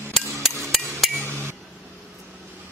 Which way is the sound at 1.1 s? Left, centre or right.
Right.